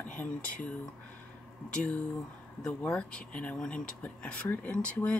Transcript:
Him to do the work and I want him to put effort into it.